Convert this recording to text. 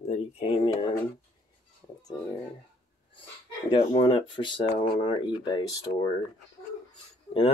that he came in. Right there. Got one up for sale on our eBay store. And